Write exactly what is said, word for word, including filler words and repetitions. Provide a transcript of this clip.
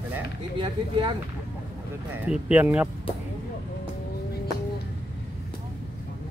ไปแล้ว ตีเบียนตีเบียน เป็นแผล ที่เปลี่ยนครับ